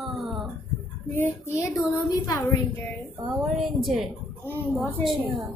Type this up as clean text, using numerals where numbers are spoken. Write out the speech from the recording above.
ये दोनों भी पावर रेंजर है। Power ranger. बहुत। अच्छा।